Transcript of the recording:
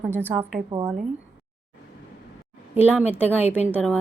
కొంచెం సాఫ్ట్ అయిపోవాలి. ఇలా మెత్తగా అయిపోయిన తర్వాత.